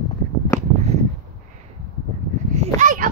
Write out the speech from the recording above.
Ei.